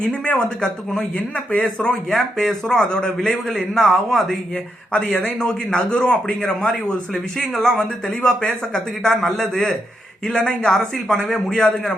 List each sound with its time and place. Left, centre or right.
0.0 s a man's voice: centre
2.0 s a man's voice: centre
4.5 s speech: left
5.4 s a man's voice: centre